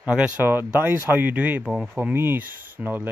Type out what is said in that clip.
Okay, so that is how you do it, but for me it's not.